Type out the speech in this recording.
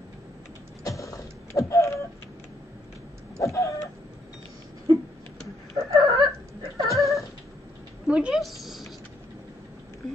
Would you?